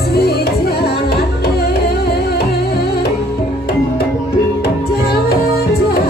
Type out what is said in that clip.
Wijarane.